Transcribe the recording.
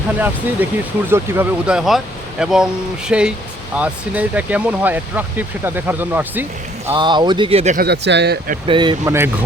এখানে আসছি, দেখি সূর্য কিভাবে উদয় হয় এবং সেই সিনারিটা কেমন হয়, অ্যাট্রাকটিভ, সেটা দেখার জন্য আসছি। ওইদিকে দেখা যাচ্ছে একটা মানে।